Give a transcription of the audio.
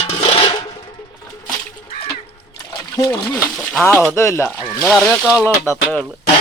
ആ, ഒന്നുമില്ല, ഒന്ന് കറി വെക്കാനുള്ളതുണ്ട്, അത്രേ ഉള്ളു.